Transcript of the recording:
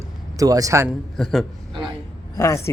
ถั่วฉัน อะไร 50